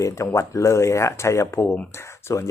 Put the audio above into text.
ณจังหวัดเลยฮะชัยภูมิส่วน